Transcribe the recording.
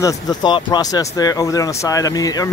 The thought process there over there on the side, I mean, or